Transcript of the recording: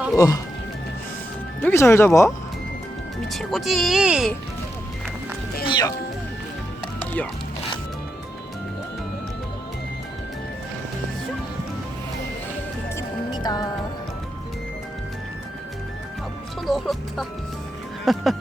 어. 이렇게 잘 잡아? 우리 최고지. 이야. 이야. 미끼 봅니다. 아, 손 얼었다.